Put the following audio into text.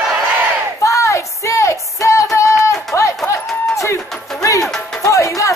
5, 6, 7, 1, 2, 3, 4. You got.